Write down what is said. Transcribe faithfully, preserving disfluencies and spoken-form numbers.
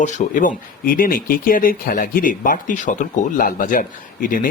বর্ষ এবং ইডেনে কেকেআরের খেলা ঘিরে বাড়তি সতর্ক লালবাজার। ইডেনে।